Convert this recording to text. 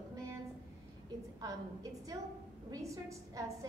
Commands. It's still research.